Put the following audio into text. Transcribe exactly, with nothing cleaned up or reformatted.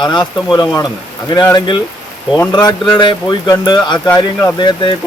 അനാസ്ഥ മൂലമാണെന്ന്. അങ്ങനെയാണെങ്കിൽ കോൺട്രാക്ടറുടെ പോയി കണ്ട് ആ കാര്യങ്ങൾ അദ്ദേഹത്തെ.